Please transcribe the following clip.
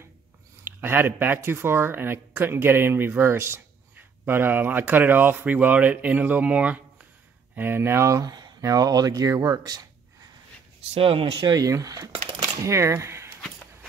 I had it back too far and I couldn't get it in reverse. But I cut it off, rewelded it in a little more, and now all the gear works. So I'm going to show you here.